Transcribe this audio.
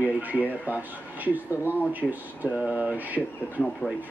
Airbus. She's the largest ship that can operate.